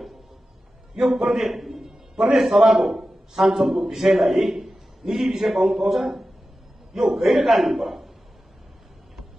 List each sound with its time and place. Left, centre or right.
0.9 s a man's voice: right
1.3 s a man's voice: centre